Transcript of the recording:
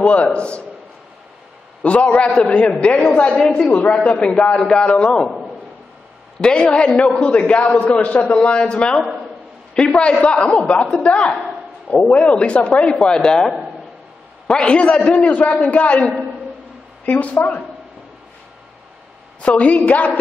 Was. It was all wrapped up in him. Daniel's identity was wrapped up in God and God alone. Daniel had no clue that God was going to shut the lion's mouth. He probably thought, I'm about to die. Oh, well, at least I prayed before I died. Right? His identity was wrapped in God, and he was fine. So he got